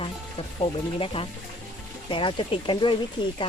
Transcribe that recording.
กดโฟแบบนี้นะคะ แต่เราจะติดกันด้วยวิธีการ